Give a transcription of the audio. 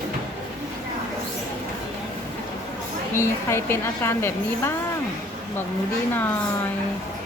มีใครเป็นอาการแบบนี้บ้าง บอกหนูดีหน่อย